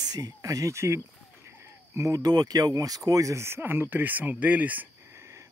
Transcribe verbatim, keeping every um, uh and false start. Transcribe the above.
A gente mudou aqui algumas coisas, a nutrição deles.